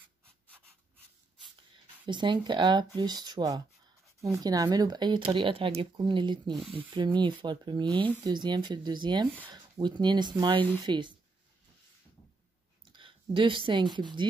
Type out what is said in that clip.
في 5a plus 3. ممكن اعمله بأي طريقة تعجبكم من الاتنين، ال premier fois ال premier، deuxième في ال deuxième، واتنين smiley face. 2 في 5 ب.